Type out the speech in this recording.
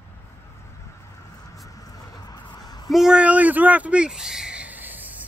More aliens are after me!